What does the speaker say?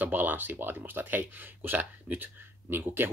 Balanssivaatimusta, että hei, kun sä nyt niin kuin kehut.